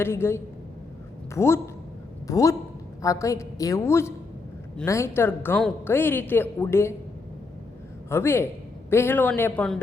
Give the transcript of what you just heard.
ગઈ. ભૂત! ભૂત! આ કંઈક એવું જ, નહીંતર ઘઉં કઈ રીતે ઊડે? હવે પહેલોને પણ.